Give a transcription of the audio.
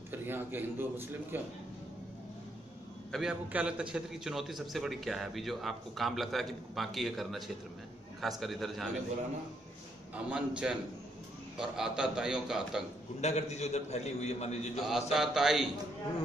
फिर यहाँ के हिंदू मुस्लिम क्यों? अभी आपको क्या लगता है क्षेत्र की चुनौती सबसे बड़ी क्या है अभी जो आपको काम लगता है कि बाकी है करना क्षेत्र में, खासकर इधर जहाँ मैंने बोला ना, अमन चैन और आताताइयों का आतंक, गुंडागर्दी जो इधर फैली हुई है, मान लीजिए जो आताताई।